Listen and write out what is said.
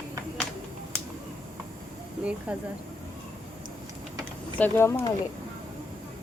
1000. सगळं महाग आहे.